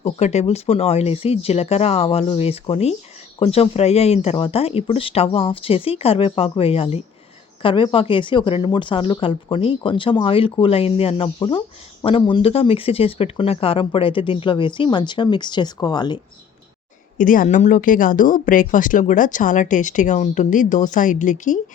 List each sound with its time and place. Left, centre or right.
0.0 s speech: left
17.2 s speech: left